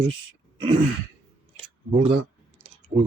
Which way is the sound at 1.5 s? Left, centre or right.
Right.